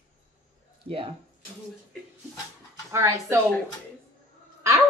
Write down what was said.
Yeah. All right, so I